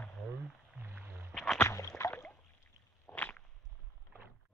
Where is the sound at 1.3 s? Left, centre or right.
Centre.